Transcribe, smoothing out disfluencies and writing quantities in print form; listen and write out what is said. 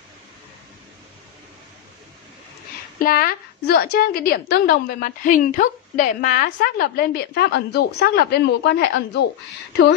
Là dựa trên cái điểm tương đồng về mặt hình thức để mà xác lập lên biện pháp ẩn dụ, xác lập lên mối quan hệ ẩn dụ. Thứ